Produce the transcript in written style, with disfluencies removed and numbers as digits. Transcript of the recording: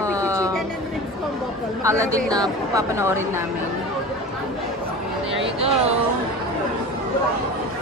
Aladdin na papanoorin namin. There you go.